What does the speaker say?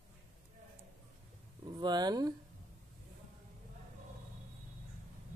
1।